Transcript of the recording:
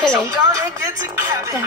So gonna get to clapping.